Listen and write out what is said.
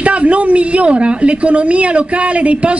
TAV non migliora l'economia locale dei posti.